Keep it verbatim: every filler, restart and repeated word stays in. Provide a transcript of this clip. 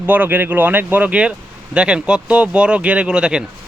বড় ঘের এগুলো, অনেক বড় ঘের। দেখেন কত বড় ঘের এগুলো দেখেন।